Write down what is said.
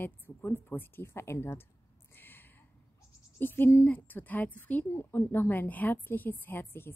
Zukunft positiv verändert. Ich bin total zufrieden und nochmal ein herzliches, herzliches